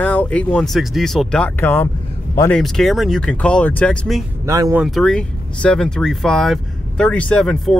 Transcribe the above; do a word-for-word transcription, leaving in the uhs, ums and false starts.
Now, eight one six diesel dot com. My name's Cameron. You can call or text me, nine one three, seven three five, three seven four.